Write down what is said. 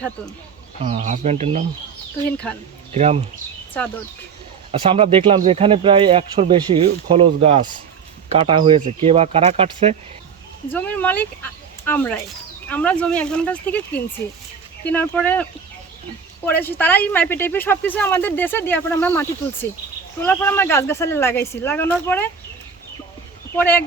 খাতুন। হাজব্যান্ডের নাম? তুহিন খান। গ্রাম? চাদর। আচ্ছা, আমরা দেখলাম যে এখানে প্রায় 100-র বেশি ফলজ গাছ কাটা হয়েছে, কে বা কারা কাটছে? জমির মালিক আমরাই। আমরা জমি একজন কাছ থেকে কিনছি, কেনার পরে পরে তারাই মাইপে টাইপে সব কিছু আমাদের দেশে দেওয়ার পরে আমরা মাটি তুলছি, তোলার পরে আমরা গাছগাছালি লাগাইছি, লাগানোর পরে পরে।